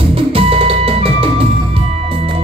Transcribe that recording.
(no speech)